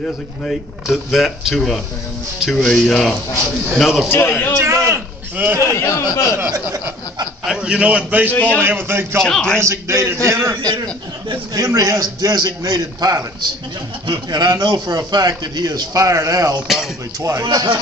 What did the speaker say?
Designate that to another flyer. To a young buck. You know, in baseball they have a thing called designated hitter. Henry has designated pilots. And I know for a fact that he has fired Al probably twice.